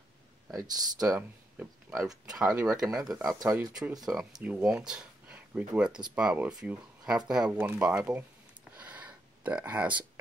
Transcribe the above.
I highly recommend it. I'll tell you the truth. You won't regret this Bible. If you have to have one Bible that has